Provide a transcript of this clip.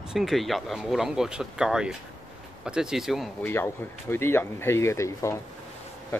星期日啊，冇諗過出街嘅，或者至少唔會有去啲人氣嘅地方。